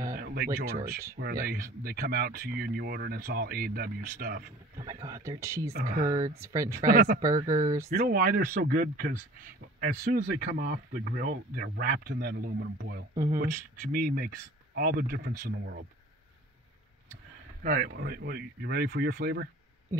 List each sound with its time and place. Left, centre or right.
0.1 s a sound: right
0.6 s speech: right
4.7 s speech: centre
5.7 s speech: right
6.4 s speech: centre
6.9 s speech: right
7.2 s speech: centre
8.0 s speech: right
13.1 s speech: centre
13.9 s speech: right
17.6 s speech: right